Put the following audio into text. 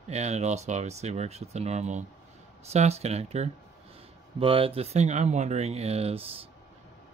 And it also obviously works with the normal SAS connector. But the thing I'm wondering is,